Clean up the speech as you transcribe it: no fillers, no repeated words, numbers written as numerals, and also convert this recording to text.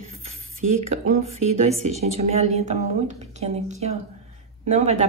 Fica um fio, dois fios. Gente, a minha linha tá muito pequena aqui, ó. Não vai dar.